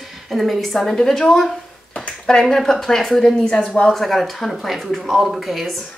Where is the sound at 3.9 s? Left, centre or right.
Centre.